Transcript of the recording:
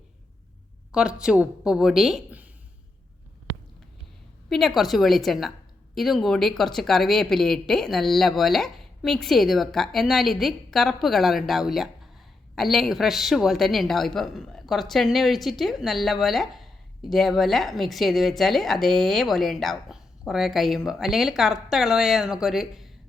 കുറച്ച് ഉപ്പ് പൊടി, പിന്നെ കുറച്ച് വെളിച്ചെണ്ണ, ഇതും കൂടി കുറച്ച് കറിവേപ്പിലയിട്ട് നല്ലപോലെ മിക്സ് ചെയ്ത് വെക്കുക. എന്നാലിത് കറുപ്പ് കളർ ഉണ്ടാവില്ല, അല്ലെങ്കിൽ ഫ്രഷ് പോലെ തന്നെ ഉണ്ടാവും. ഇപ്പം കുറച്ച് എണ്ണ ഒഴിച്ചിട്ട് നല്ലപോലെ ഇതേപോലെ മിക്സ് ചെയ്ത് വെച്ചാൽ അതേപോലെ ഉണ്ടാവും കുറേ കഴിയുമ്പോൾ. അല്ലെങ്കിൽ കറുത്ത കളറായാൽ നമുക്കൊരു